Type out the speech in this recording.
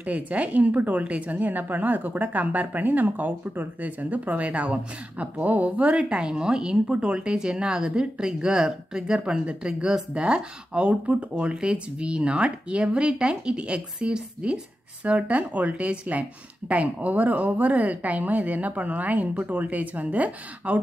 வோல்டேஜை input voltage வந்து என்ன பண்ணும், அதுக்கு கூட கம்பேர் பண்ணி நமக்கு அவுட்புட் வோல்டேஜ் வந்து ப்ரொவைட் ஆகும். அப்போது ஒவ்வொரு டைமும் இன்புட் வோல்டேஜ் என்ன ஆகுது, ட்ரிகர் பண்ணுது, triggers the output voltage V naught every time it exceeds this certain voltage line time. ஒவ்வொரு டைமும் இது என்ன பண்ணுன்னா இன்புட் வோல்டேஜ் வந்து அவுட்.